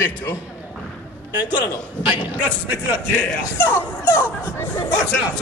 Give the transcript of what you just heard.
Detto? Ancora no. Aia. Ragazzi, smettila, yeah! No, no! Forza!